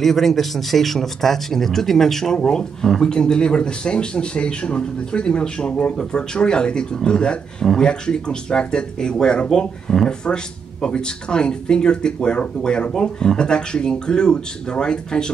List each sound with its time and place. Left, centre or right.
0.0 s speech: centre